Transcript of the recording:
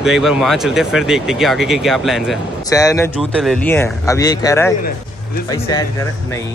तो एक बार वहाँ चलते हैं, फिर देखते हैं कि आगे के क्या प्लान्स हैं। सहज ने जूते ले लिए हैं, अब ये कह रहा है भाई सहज कह रहा है नहीं।